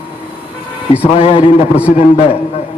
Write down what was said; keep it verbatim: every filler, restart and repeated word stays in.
ഇസ്രായേലിന്റെ പ്രസിഡന്റ്.